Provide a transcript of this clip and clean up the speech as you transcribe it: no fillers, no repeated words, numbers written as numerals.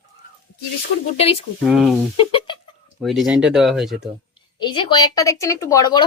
কি biscuit? Good day biscuit. ওই ডিজাইনটা দেওয়া হয়েছে তো। এই যে কয়েকটা দেখছেন একটু বড় বড়।